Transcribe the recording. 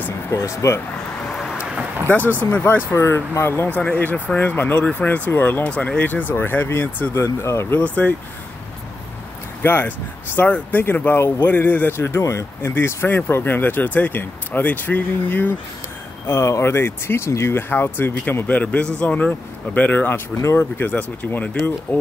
Of course, but that's just some advice for my loan signing agent friends, my notary friends who are loan signing agents or heavy into the real estate. Guys, start thinking about what it is that you're doing in these training programs that you're taking. Are they treating you? Are they teaching you how to become a better business owner, a better entrepreneur, because that's what you want to do?